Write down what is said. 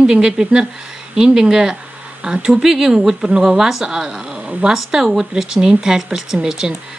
Энд ингээд бид нар энд ингээ to be-гийн өгүүлбэр, нөгөө was-тай өгүүлбэрийг чинь энд тайлбарласан байж байна.